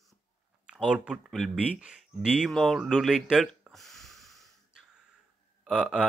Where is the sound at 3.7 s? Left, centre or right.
Centre.